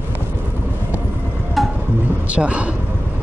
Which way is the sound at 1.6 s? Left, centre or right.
Centre.